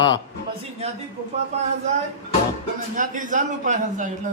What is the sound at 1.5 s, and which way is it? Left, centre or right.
Speech, centre.